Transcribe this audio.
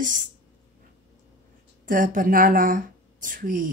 The banana tree.